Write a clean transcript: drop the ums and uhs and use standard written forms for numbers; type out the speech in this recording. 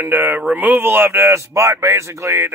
And the removal of this, but basically